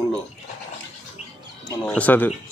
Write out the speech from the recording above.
మనం ప్రసాద్.